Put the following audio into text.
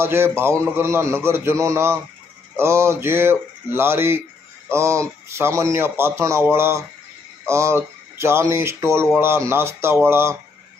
આજે ભાવનગરના નગરજનોના જે લારી, સામાન્ય પાથરણાવાળા, ચાની સ્ટોલવાળા, નાસ્તાવાળા.